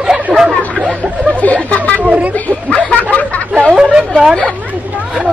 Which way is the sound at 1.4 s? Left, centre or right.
Left.